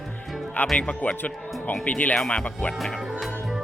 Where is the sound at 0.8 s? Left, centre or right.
Left.